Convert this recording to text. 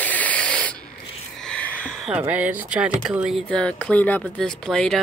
Alright, I just tried to clean up this Play-Doh.